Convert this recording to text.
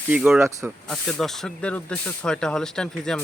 কি গরু রাখছো? আজকে দর্শকদের উদ্দেশ্যে 6টা হলস্টাইন ফ্রিজিয়ান।